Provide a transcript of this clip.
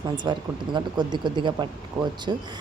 Months వరకు ఉంటుంది కాబట్టి కొద్ది కొద్దిగా పట్టుకోవచ్చు.